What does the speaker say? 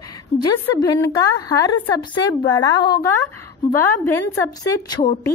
जिस भिन्न का हर सबसे बड़ा होगा वह भिन्न सबसे छोटी।